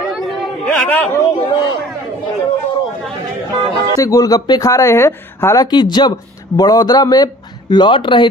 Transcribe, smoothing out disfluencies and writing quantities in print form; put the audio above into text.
से गोलगप्पे खा रहे हैं। हालांकि जब बड़ोदरा में लौट रहे।